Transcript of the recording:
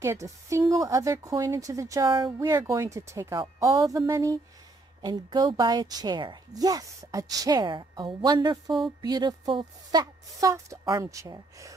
Get a single other coin into the jar. We are going to take out all the money and go buy a chair. Yes, a chair. A wonderful, beautiful, fat, soft armchair.